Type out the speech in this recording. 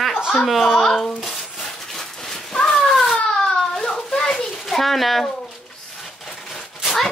Hatchimals. Oh, little birdie Hannah.